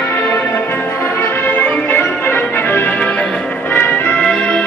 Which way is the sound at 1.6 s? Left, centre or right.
Left.